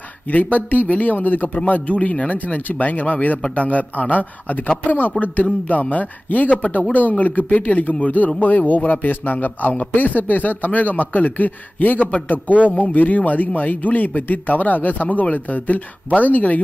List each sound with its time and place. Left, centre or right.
0.3 s a man's voice: left
1.7 s a man's voice: left